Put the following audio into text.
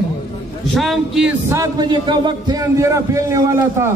शाम की 7 बजे का वक्त है, अंधेरा फैलने वाला था।